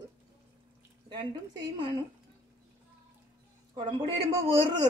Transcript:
രണ്ടും സെയിമാണ്. കുടംപുളി ഇടുമ്പോൾ വേറൊരു.